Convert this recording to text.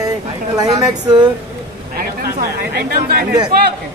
Climax అంతే.